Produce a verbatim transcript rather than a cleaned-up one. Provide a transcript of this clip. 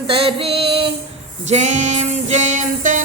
Jayam Jayanta.